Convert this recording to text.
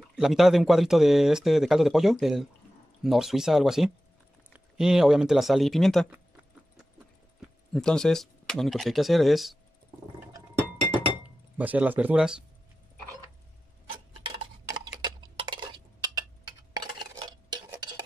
La mitad de un cuadrito de caldo de pollo, del Knorr Suiza, algo así. Y obviamente la sal y pimienta. Entonces, lo único que hay que hacer es vaciar las verduras.